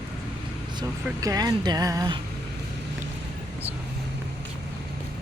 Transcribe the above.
Super ganda.